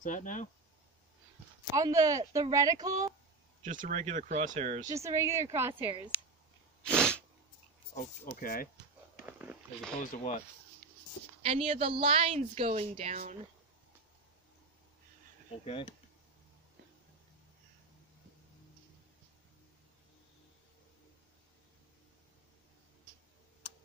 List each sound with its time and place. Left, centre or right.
0.0 s speech: left
1.8 s speech: centre
3.6 s a woman's voice: right
4.8 s speech: centre
6.8 s sneeze: centre
8.4 s speech: left
9.2 s a sound: centre
9.9 s speech: left
11.4 s a woman's voice: right
15.6 s speech: left